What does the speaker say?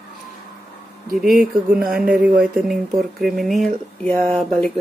Jadi kegunaan dari whitening pore cream ini ya balik.